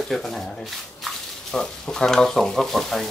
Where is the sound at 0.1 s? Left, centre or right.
Centre.